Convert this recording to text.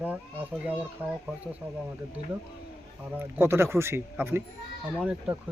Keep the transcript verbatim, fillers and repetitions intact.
আসা যাওয়ার খাওয়া খরচা সব আমাকে দিল। আর কতটা খুশি আপনি? আমি অনেকটা খুশি।